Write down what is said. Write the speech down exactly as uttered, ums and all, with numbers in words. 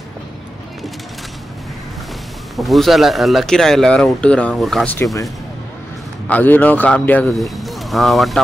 இப்போ புதுசாக ல லக்கி ராயலில் வேறு விட்டுக்கிறான் ஒரு காஸ்டியூமு, அது இன்னும் காமெடியாக இருக்குது. ஆ வந்துட்டான்.